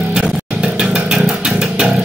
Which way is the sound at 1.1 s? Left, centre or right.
Centre.